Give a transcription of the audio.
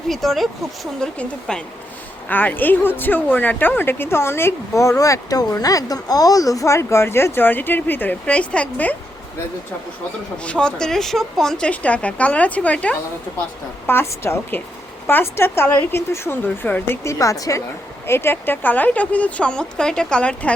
ভিতরে খুব সুন্দর কিন্তু প্যান্ট। আর এই হচ্ছে ওড়নাটা, ওটা কিন্তু অনেক বড় একটা ওড়না, একদম all over gorgeous জর্জেটের ভিতরে। প্রাইস থাকবে প্রাইস হচ্ছে আপু 1750। 1750 টাকা। কালার আছে কয়টা? কালার হচ্ছে পাঁচটা। পাঁচটা, ওকে। পাঁচটা কালারই কিন্তু সুন্দর, দেখতেই পাচ্ছেন। এটা একটা কালার, এটাও কিন্তু চমৎকার একটা কালার।